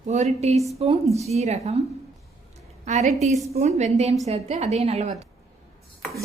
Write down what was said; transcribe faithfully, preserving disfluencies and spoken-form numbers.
ஒரு டீஸ்பூன் ஜீரகம், அரை டீஸ்பூன் வெந்தயம் சேர்த்து அதையும் நல்லா வறுத்து.